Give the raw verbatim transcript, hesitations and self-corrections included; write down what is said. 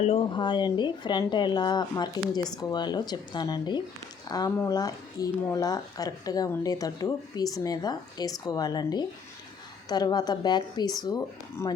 Hello hi అండి. Front ఎలా marking చేసుకోవాలో చెప్తానండి. ఆ మూల ఈ మూల కరెక్ట్గా ఉండేటట్టు పీస్ మీద వేసుకోవాలండి. తర్వాత బ్యాక్ పీసు.